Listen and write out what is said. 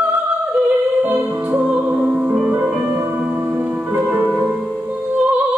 Diletto.